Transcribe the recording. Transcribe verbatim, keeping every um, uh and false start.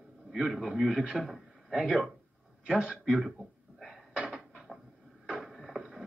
Beautiful music, sir. Thank you. Just beautiful.